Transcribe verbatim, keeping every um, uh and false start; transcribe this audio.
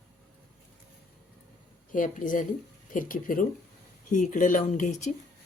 ही आपली झाली फिरकी फिरू. ही इकडं लावून घ्यायची.